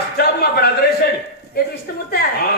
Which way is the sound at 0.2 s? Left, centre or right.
Left.